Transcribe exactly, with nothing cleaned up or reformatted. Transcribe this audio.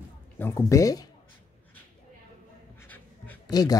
Donc B égale.